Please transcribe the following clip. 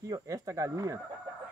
Aqui, ó, esta galinha.